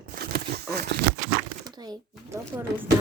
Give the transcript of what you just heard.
O, tutaj do porównania.